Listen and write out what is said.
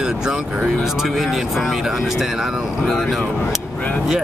Either drunk or he was too Indian for me to understand. I don't really know. Yeah.